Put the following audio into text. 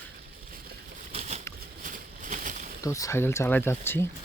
তো সাইকেল চালায় যাচ্ছি।